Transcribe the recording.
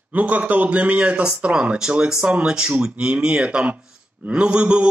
Ну, как-то вот для меня это странно. Человек сам ночует, не имея там. Ну, вы бы его